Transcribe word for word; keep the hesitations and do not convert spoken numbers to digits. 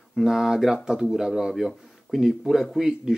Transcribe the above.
Una grattatura proprio. Quindi pure qui.